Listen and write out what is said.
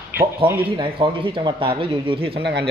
ของอยู่ที่ไหนของอยู่ที่จังหวัดตากหรืออยู่ที่สำนักงาน